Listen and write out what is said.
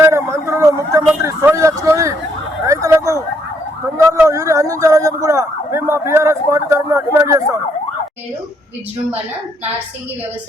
మంత్రులు, ముఖ్యమంత్రి సోయి తెచ్చుకొని రైతులకు తొందరలో యూరియా అందించాలని చెప్పి కూడా మేము మా బీఆర్ఎస్ పార్టీ తరఫున డిమాండ్ చేస్తాము. పేరు విజృంభణ, నార్సింగి వ్యవసాయ.